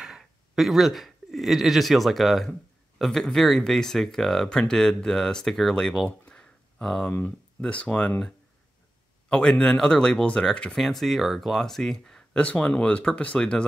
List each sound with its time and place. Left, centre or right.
0.0 s speech: centre
9.3 s speech: centre